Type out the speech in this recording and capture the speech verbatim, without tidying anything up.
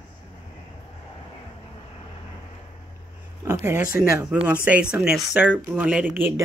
Okay, that's enough. We're gonna save some of that syrup. We're gonna let it get done.